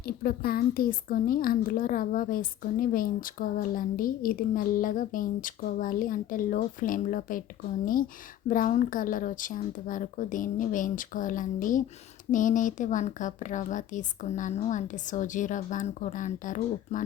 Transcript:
ఇప్పుడు ప్యాన్ తీసుకొని అందులో రవ్వ వేసుకొని వేయించుకోవాలండి. ఇది మెల్లగా వేయించుకోవాలి, అంటే లో ఫ్లేమ్లో పెట్టుకొని బ్రౌన్ కలర్ వచ్చేంత వరకు దీన్ని వేయించుకోవాలండి. నేనైతే 1 కప్ రవ్వ తీసుకున్నాను, అంటే సోజీ రవ్వ అని కూడా అంటారు. ఉప్మా.